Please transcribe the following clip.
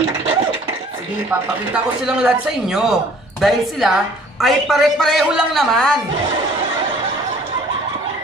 Sige, papakita ko silang lahat sa inyo. Dahil sila ay pare-pareho lang naman.